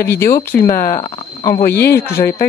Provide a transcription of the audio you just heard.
La vidéo qu'il m'a envoyée et que j'avais pas.